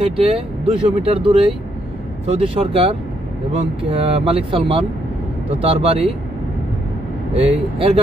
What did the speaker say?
হেঁটে 200 মিটার দূরেই সৌদি সরকার এবং মালিক সালমান, তো তার বাড়ি এই।